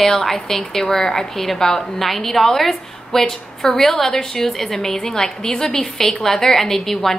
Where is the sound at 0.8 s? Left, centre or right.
Left.